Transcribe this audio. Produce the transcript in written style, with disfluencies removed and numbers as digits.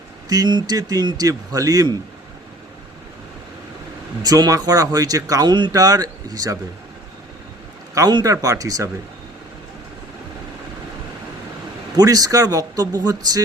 তিনটে তিনটে ভলিউম জমা করা হয়েছে কাউন্টার হিসাবে, কাউন্টার পার্ট হিসাবে। পরিষ্কার বক্তব্য হচ্ছে।